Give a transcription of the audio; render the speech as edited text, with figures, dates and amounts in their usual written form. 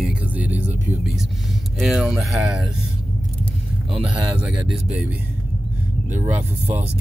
Because it is a pure beast. And on the highs, I got this baby, the Rockford Fosgate.